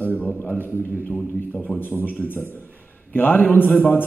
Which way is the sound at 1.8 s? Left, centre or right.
Left.